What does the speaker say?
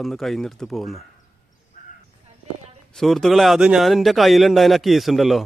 വന്ന് കയ്യിൽ നിന്നെടുത്ത് പോകുന്ന. സുഹൃത്തുക്കളെ, അത് ഞാൻ എന്റെ കയ്യിലുണ്ടായിരുന്ന കേസ് ഉണ്ടല്ലോ.